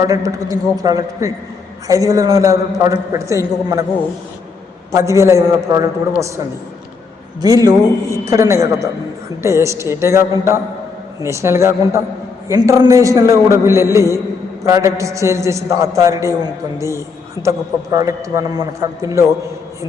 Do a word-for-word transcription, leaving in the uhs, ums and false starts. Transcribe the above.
Product పెట్టుకుంటే ఇంకొక product ఐదు వేల రెండు వందల యాభై ప్రోడక్ట్ పెడితే ఇంకొక మనకు పదివేల ఐదు వందల ప్రోడక్ట్ కూడా వస్తుంది. వీళ్ళు ఇక్కడనే కాకుండా, అంటే స్టేటే కాకుండా, నేషనల్ కాకుండా, ఇంటర్నేషనల్గా కూడా వీళ్ళు వెళ్ళి ప్రోడక్ట్ సేల్ చేసేంత అథారిటీ ఉంటుంది. అంత గొప్ప ప్రోడక్ట్ మనం మన కంపెనీలో.